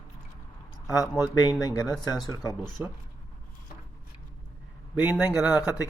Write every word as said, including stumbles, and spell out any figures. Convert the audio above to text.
Beyinden gelen sensör kablosu. Beyinden gelen arka